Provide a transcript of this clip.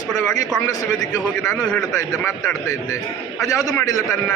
ಪರವಾಗಿ ಕಾಂಗ್ರೆಸ್ ವೇದಿಕೆ ಹೋಗಿ ನಾನು ಹೇಳ್ತಾ ಇದ್ದೆ, ಮಾತನಾಡ್ತಾ ಇದ್ದೆ. ಅದ್ಯಾವುದು ಮಾಡಿಲ್ಲ ತನ್ನ.